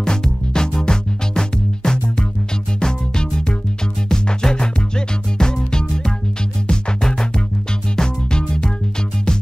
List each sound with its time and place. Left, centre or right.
0.0 s music: centre